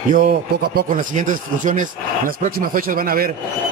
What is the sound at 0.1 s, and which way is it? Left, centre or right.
Speech, right.